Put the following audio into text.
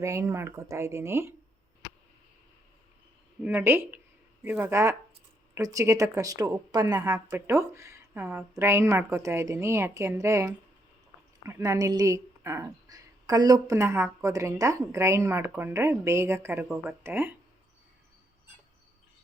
Grind ಮಾಡ್ಕೋತಾ ಇದ್ದೀನಿ. ನೋಡಿ, ಇವಾಗ ರುಚಿಗೆ ತಕ್ಕಷ್ಟು ಉಪ್ಪನ್ನು ಹಾಕಿಬಿಟ್ಟು ಗ್ರೈಂಡ್ ಮಾಡ್ಕೋತಾ ಇದ್ದೀನಿ. ಯಾಕೆಂದರೆ ನಾನಿಲ್ಲಿ ಕಲ್ಲುಪ್ಪನ್ನ ಹಾಕೋದ್ರಿಂದ ಗ್ರೈಂಡ್ ಮಾಡಿಕೊಂಡ್ರೆ ಬೇಗ ಕರಗೋಗುತ್ತೆ.